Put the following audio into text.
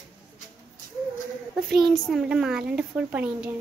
അപ്പോൾ ഫ്രണ്ട്സ്, നമ്മുടെ മാലന്റെ ഫുൾ പണിയുണ്ട്.